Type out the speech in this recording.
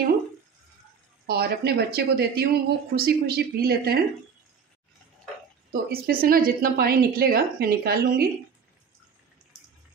हूँ और अपने बच्चे को देती हूँ, वो खुशी खुशी पी लेते हैं। तो इसमें से ना जितना पानी निकलेगा मैं निकाल लूँगी।